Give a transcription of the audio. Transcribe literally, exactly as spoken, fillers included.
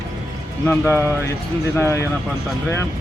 ಇನ್ನೊಂದು ಹೆಚ್ಚಿನ ದಿನ ಏನಪ್ಪ ಅಂತಂದರೆ.